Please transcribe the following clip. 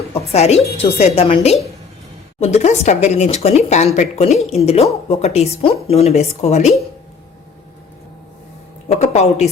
ఒకసారి చూసేద్దామండి. ముందుగా స్టవ్ వెలిగించుకొని ప్యాన్ పెట్టుకొని ఇందులో 1 టీ స్పూన్ నూనె వేసుకోవాలి. ఒక పావు టీ